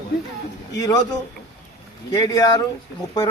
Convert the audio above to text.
ఈరోజు కేటీఆర్ 30.